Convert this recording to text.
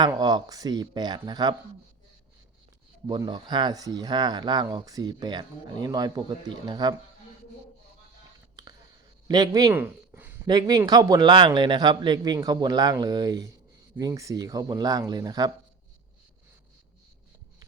างออก 48 นะครับ บนออก 545 ล่างออก 48 อันนี้น้อยปกตินะครับ เลขวิ่ง เลขวิ่งเข้าบนล่างเลยนะครับ เลขวิ่งเข้าบนล่างเลย วิ่ง 4 เข้าบนล่างเลยนะครับ